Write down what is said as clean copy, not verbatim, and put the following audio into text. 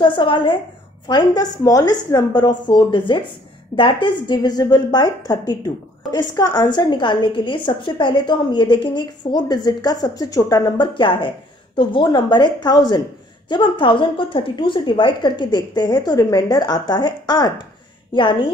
दूसरा सवाल है, find the smallest number of 4 digits that is divisible by 32। इसका आंसर निकालने के लिए सबसे पहले तो हम ये देखेंगे कि 4 डिजिट का सबसे छोटा नंबर क्या है, तो वो नंबर है 1000। जब हम 1000 को 32 से डिवाइड करके देखते हैं तो रिमाइंडर आता है 8, यानी।